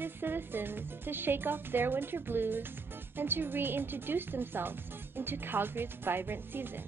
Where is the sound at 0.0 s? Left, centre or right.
Right.